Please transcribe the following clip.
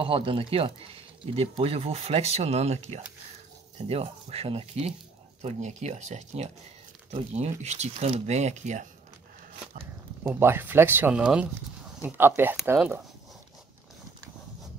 Rodando aqui, ó, e depois eu vou flexionando aqui, ó. Entendeu? Puxando aqui, todinho aqui, ó, certinho, ó. Todinho, esticando bem aqui, ó. Por baixo, flexionando, apertando, ó.